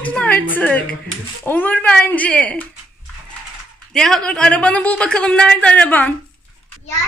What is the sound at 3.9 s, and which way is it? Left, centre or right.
A woman's voice, centre.